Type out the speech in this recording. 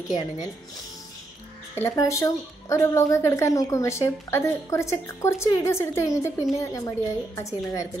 ഞാൻ എല്ലാ പ്രാവശ്യവും ഓരോ വ്ളോഗൊക്കെ എടുക്കാൻ നോക്കും, പക്ഷേ അത് കുറച്ച് വീഡിയോസ് എടുത്ത് കഴിഞ്ഞിട്ട് പിന്നെ ഞാൻ മടിയായി ആ ചെയ്യുന്ന കാര്യത്തിൽ.